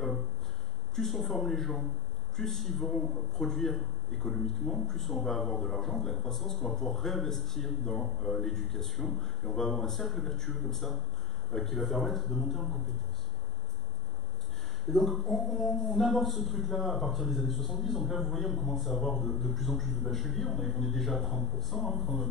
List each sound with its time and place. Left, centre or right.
0.9 s a man's voice: centre
14.9 s a man's voice: centre